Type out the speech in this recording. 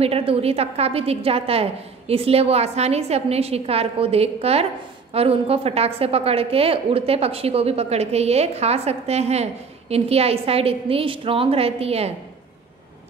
Metre दूरी तक का भी दिख जाता है। इसलिए वो आसानी से अपने शिकार को देखकर और उनको फटाक से पकड़ के, उड़ते पक्षी को भी पकड़ के ये खा सकते हैं। इनकी आईसाइट इतनी स्ट्रांग रहती है।